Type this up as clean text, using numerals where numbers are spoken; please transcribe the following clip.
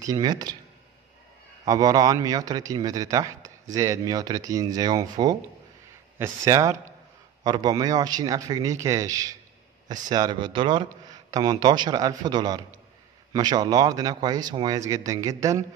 متر، عبارة عن 130 متر تحت زائد 130 زيهم فوق. السعر 420,000 جنيه كاش. السعر بالدولار 18,000 دولار. ما شاء الله عرضنا كويس ومميز جدا جدا.